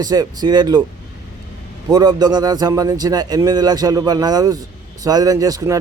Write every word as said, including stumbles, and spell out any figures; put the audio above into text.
సిగరెట్లు, పూర్వపు దొంగతనానికి సంబంధించిన ఎనిమిది లక్షల రూపాయల నగదు స్వాధీనం చేసుకున్నట్లు.